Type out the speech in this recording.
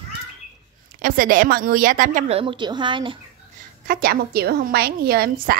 Em sẽ để mọi người giá 850 1,2 triệu nè. Khách trả 1 triệu em không bán, giờ em xả.